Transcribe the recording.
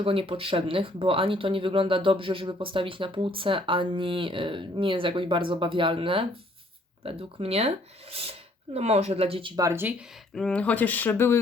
Niepotrzebnych, bo ani to nie wygląda dobrze, żeby postawić na półce, ani nie jest jakoś bardzo bawialne, według mnie. No może dla dzieci bardziej. Chociaż były